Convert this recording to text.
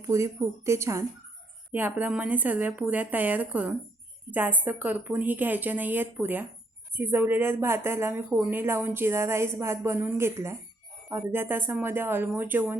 पुरी फुगते छान. याप्रमाणे सर्व पुऱ्या तयार करून जास्त करपूनही घ्यायच्या नाही आहेत पुऱ्या. शिजवलेल्या भाताला मी फोडणी लावून जिरा राईस भात बनवून घेतला आहे. अर्ध्या तासामध्ये ऑलमोस्ट जेवण.